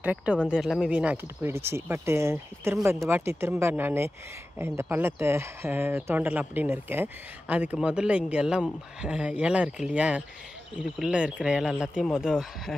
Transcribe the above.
Tractor வந்து எல்லாமே வீணாக்கிட்டு போயிடுச்சு. பட்டு திரும்ப இந்த வாட்டி திரும்ப நான் இந்த பள்ளத்தை தோண்டலாம் அப்படின்னு இருக்கேன். அதுக்கு முதல்ல இங்கே எல்லாம் இலை இருக்கு இல்லையா, இதுக்குள்ளே இருக்கிற இலை எல்லாத்தையும் மொதல்.